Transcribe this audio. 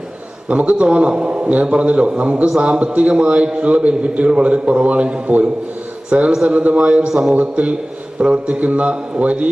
നമുക്ക് തോന്നാം, ഞാൻ പറഞ്ഞല്ലോ, നമുക്ക് സാമ്പത്തികമായിട്ടുള്ള ബെനിഫിറ്റുകൾ വളരെ കുറവാണെങ്കിൽ പോലും സേവന സന്നദ്ധമായ ഒരു സമൂഹത്തിൽ പ്രവർത്തിക്കുന്ന വലിയ.